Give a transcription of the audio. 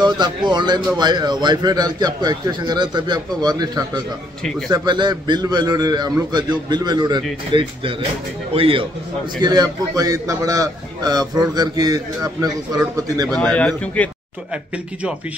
तो आपको ऑनलाइन में वाईफाई डाल के आपको एक्टिवेशन करना है, तभी आपका वारंटी स्टार्ट होगा। उससे पहले बिल वैल्यूड, हम लोग का जो bill valued date दे रहे हैं वही है। उसके लिए आपको कोई इतना बड़ा फ्रॉड करके अपने को करोड़पति नहीं बनना है। क्योंकि तो एप्पल की जो ऑफिशियल।